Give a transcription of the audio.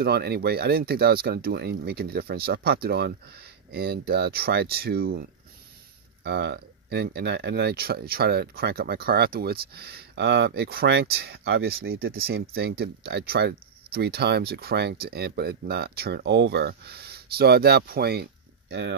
It on anyway. I didn't think that was going to make any difference, so I popped it on and tried to and I try to crank up my car afterwards. It cranked. Obviously, it did the same thing. I tried it 3 times. It cranked, but it did not turn over. So at that point,